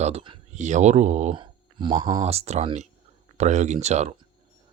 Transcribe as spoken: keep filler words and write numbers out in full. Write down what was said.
కాదు, ఎవరో మహా అస్త్రాన్ని ప్రయోగించారు.